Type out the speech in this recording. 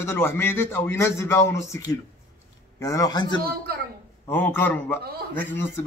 الوهمية ديت، أو ينزل بقى هو نص كيلو. يعني لو هنزل هو وكرمه. هو كرمه بقى نزل نص.